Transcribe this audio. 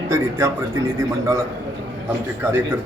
रित्या प्रतिनिधी मंडळ आमचे कार्यकर्ते.